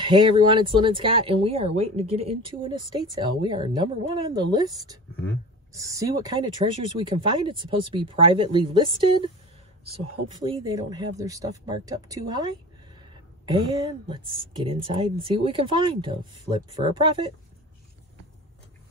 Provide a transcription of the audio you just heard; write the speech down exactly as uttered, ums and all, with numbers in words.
Hey everyone, it's Lynn and Scott, and we are waiting to get into an estate sale. We are number one on the list. Mm-hmm. See what kind of treasures we can find. It's supposed to be privately listed, so hopefully they don't have their stuff marked up too high. And let's get inside and see what we can find to flip for a profit.